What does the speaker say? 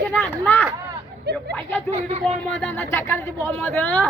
அண்ணா என் பையன் தூக்கிட்டு போகும்போது அந்த சக்காலத்தி போகும்போது.